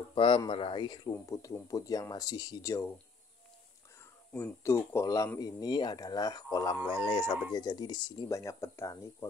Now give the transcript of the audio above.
Meraih rumput-rumput yang masih hijau. Untuk kolam ini adalah kolam lele sahabat ya. Jadi di sini banyak petani.